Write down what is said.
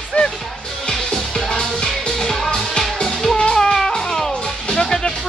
Wow! Look at the